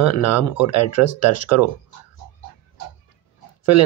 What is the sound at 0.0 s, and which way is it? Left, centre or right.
Speech, left.